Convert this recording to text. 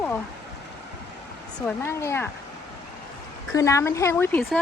สวยมากเลยอะ คือน้ำมันแห้งอุ้ยผีเสื้อ